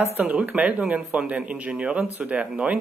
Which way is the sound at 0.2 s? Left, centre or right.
Right.